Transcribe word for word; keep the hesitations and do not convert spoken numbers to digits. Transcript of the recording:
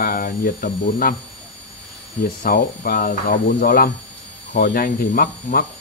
Nhiệt tầm bốn năm, nhiệt sáu và gió bốn gió năm. Khò nhanh thì mắc mắc.